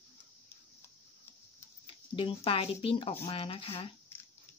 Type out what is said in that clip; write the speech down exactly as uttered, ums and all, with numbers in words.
ดึงปลายริบบิ้นออกมานะคะ